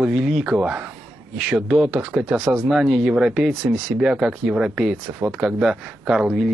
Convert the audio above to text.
Великого, еще до, так сказать, осознания европейцами себя как европейцев. Вот когда Карл Великий